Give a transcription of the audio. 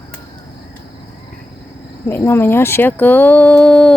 Pem no mas nyob siab kawg.